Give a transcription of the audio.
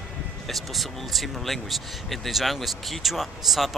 It's possible similar language. In the language Quechua, Sapa.